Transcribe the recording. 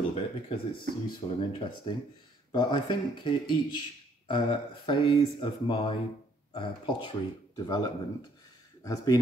Little bit because it's useful and interesting, but I think each phase of my pottery development has been